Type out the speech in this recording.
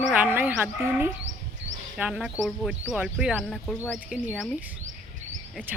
রান্নায় হাত দিইনি, রান্না করব, একটু অল্পই রান্না করব আজকে, নিরামিষ।